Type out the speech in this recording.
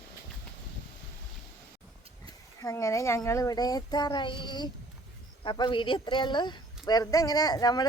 അങ്ങനെ ഞങ്ങളിവിടെ എത്താറായി. അപ്പോൾ വീഡിയോ എത്രയുള്ളൂ. വെറുതെ ഇങ്ങനെ നമ്മൾ.